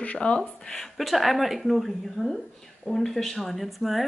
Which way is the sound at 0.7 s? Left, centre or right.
Centre.